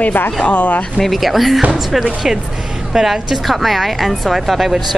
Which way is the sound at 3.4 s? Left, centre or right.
Centre.